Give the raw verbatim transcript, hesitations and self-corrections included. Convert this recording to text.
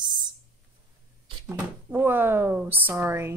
Whoa, sorry.